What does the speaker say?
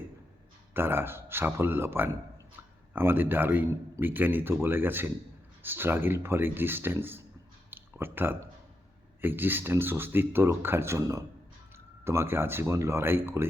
তারা সাফল্য পান। আমাদের ডারউইন বিজ্ঞানী তো বলে গেছেন, struggle for existence, অর্থাৎ এক্সিস্টেন্স, অস্তিত্ব রক্ষার জন্য তোমাকে আজীবন লড়াই করে।